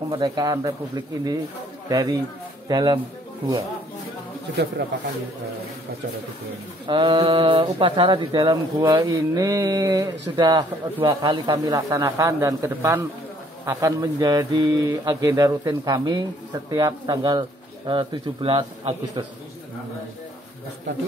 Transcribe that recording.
Kemerdekaan Republik ini dari dalam gua. Sudah berapa kali upacara di gua ini? Upacara di dalam gua ini sudah dua kali kami laksanakan dan ke depan akan menjadi agenda rutin kami setiap tanggal 17 Agustus. Tadi.